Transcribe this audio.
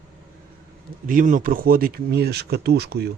Рівно проходить між катушкою.